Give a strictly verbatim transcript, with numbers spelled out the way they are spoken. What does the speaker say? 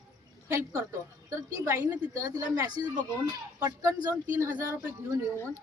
Help करतो. तर ती बाईनं तिथं तिला मॅसेज बघून पटकन जाऊन तीन हजार रुपये घेऊन येऊन.